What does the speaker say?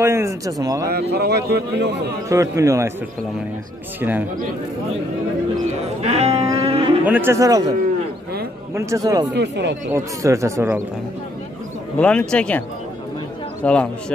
Qaravoyingiz necha so'm og'a? Qaravoy 4 million bu. 4 million aytib turibdilar mana kichkinani. Bu necha so'raldi? Bu necha so'raldi? 34 so'raldi. 34 ta so'raldi. Bular necha ekan? Salom.